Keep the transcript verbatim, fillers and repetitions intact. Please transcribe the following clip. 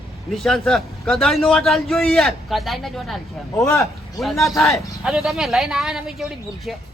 નિશાન છે, કદાચ નો વાટ આલજો યાર. કદાચ ને જોટાલ છે અમે. હોવે, ભૂલ ના થાય. આ તો તમે લઈને આવ્યા ને અમે ચેવડી ભૂલ છે.